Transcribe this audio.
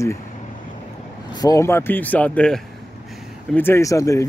For all my peeps out there, let me tell you something. If